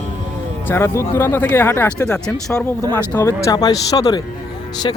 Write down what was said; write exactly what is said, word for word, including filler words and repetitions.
যারা দূর দূরান্ত থেকে এই হাটে আসতে যাচ্ছেন, সর্বপ্রথম আসতে হবে চাপাই সদরে। সেখানে।